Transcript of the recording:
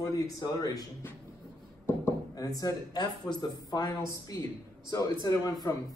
For the acceleration, and it said F was the final speed. So it said it went from